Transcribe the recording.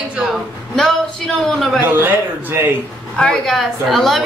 Angel. No, she don't want nobody. The letter J. All right, guys. I love.